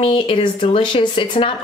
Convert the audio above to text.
It is delicious. It's not